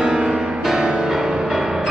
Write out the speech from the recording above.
(no speech)